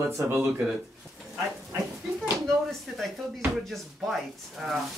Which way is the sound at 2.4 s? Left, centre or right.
Centre.